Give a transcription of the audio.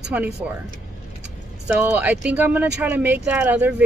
24. So I think I'm gonna try to make that other video.